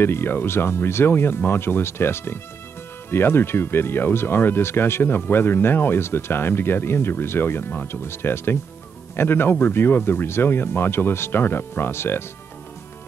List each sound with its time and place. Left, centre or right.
0.0 s speech: left